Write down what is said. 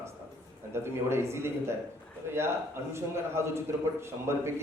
असतात आणि त्या तुम्ही एवढ्या इझिली घेताय. तर या अनुषंगाने हा जो चित्रपट 100पैकी.